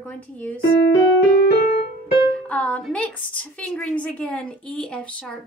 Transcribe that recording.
We're going to use mixed fingerings again, E, F sharp,